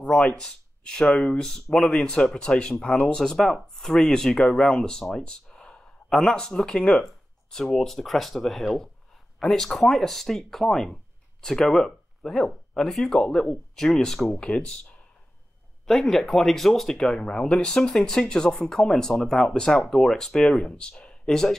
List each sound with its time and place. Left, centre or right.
0.1 s speech: centre
1.4 s speech: centre
5.2 s a sound: centre
6.1 s speech: centre
7.7 s speech: centre
15.9 s speech: centre